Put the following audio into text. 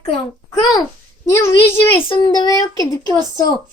그럼 니는 우리 집에 있었는데 왜 이렇게 늦게 왔어?